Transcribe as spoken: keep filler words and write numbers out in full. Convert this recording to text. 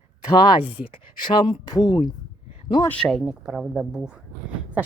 Тазик, шампунь. Ну, ошейник, правда, був. Це.